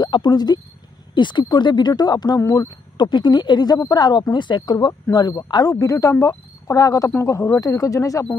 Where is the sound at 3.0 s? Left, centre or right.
Left.